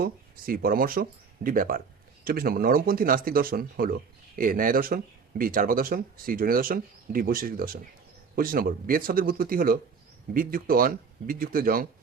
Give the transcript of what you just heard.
C পরামর্শ, D ব্যাপার। 24 নম্বর, নরমপন্থী নাস্তিক দর্শন হলো এ ন্যায় দর্শন, বি চার্বাক দর্শন, সি জৈন দর্শন, ডি বৈশেষিক দর্শন। 25 নম্বর, বেদ শব্দের ব্যুৎপত্তি হলো বিদযুক্ত অন, বিদযুক্ত জং,